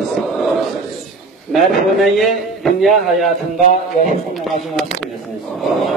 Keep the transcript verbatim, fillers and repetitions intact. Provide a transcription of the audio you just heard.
Merhumeyi dünya hayatında ve hüsnü namazı nasip eylesin.